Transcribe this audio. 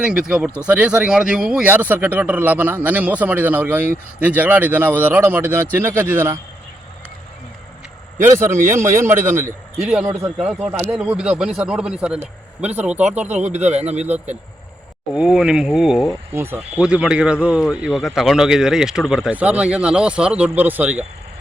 ಹಿಂಗೆ ಬಿತ್ಕೊಬಿಡ್ತು ಸರ್. ಏನು ಸರ್ ಹಿಂಗೆ ಮಾಡೋದು? ಈ ಹೂವು ಯಾರು ಸರ್ ಕಟ್ಕೊಟ್ರು ಲಾಭನ? ನನಗೆ ಮೋಸ ಮಾಡಿದಾನ ಅವ್ರಿಗೆ? ನೀನು ಜಗಳ ಆಡಿದಾನ, ದರೋಡ ಮಾಡಿದಾನ, ಚಿನ್ನ ಕದ್ದಿದಾನ? ಹೇಳಿ ಸರ್, ನಿಮ್ಗೆ ಏನು ಏನು ಮಾಡಿದಾನಲ್ಲಿ? ಇಲ್ಲಿ ನೋಡಿ ಸರ್, ಕೆಳಗೆ ತೋಟ ಅಲ್ಲೇ ಹೂ ಬಿದ್ದಾವೆ. ಬನ್ನಿ ಸರ್, ನೋಡಿ ಬನ್ನಿ ಸರ್, ಅಲ್ಲೇ ಬನ್ನಿ ಸರ್. ತೋಟ ತೋಟದಲ್ಲಿ ಹೂ ಬಿದ್ದಾವೆ ನಮ್ಮ ಇಲ್ಲೋದ್ಕಲ್ಲಿ. ಹೂವು, ನಿಮ್ಮ ಹೂವು ಹ್ಞೂ ಸರ್. ಕೂದಿ ಮಡಗಿರೋದು ಇವಾಗ ತಗೊಂಡೋಗಿದ್ದಾರೆ, ಎಷ್ಟು ದುಡ್ಡು ಬರ್ತಾ ಇತ್ತು? ಸರ್, ನನಗೆ 40,000 ದುಡ್ಡು ಬರುತ್ತೆ ಸರ್ ಈಗ.